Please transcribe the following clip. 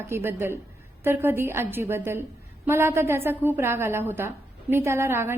काकीबद्दल तर कधी आजीबद्दल. मला आता त्याचा खूप राग आला होता. मी त्याला रागाने.